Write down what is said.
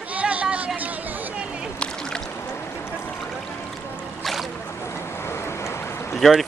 You already.